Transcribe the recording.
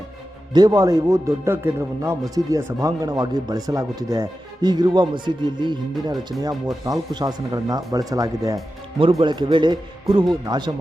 ದೇವಾಲಯವು ದೊಡ್ಡ ಕೇಂದ್ರವನ್ನು ಮಸೀದಿಯ ಸಭಾಂಗಣವಾಗಿ ಬಳಸಲಾಗುತ್ತಿದೆ. ಈಗಿರುವ ಮಸೀದಿಯಲ್ಲಿ ಹಿಂದಿನ ರಚನೆಯ 34 ಶಾಸನಗಳನ್ನು ಬಳಸಲಾಗಿದೆ. ಮರುಬಳಕೆ ವೇಳೆ ಕುರುಹು ನಾಶ.